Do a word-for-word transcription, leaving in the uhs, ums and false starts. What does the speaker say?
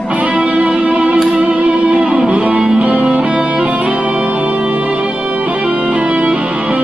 (no speech)